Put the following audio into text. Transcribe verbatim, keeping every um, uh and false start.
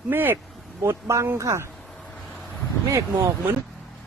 เมฆบดบังค่ะ เมฆหมอกเหมือน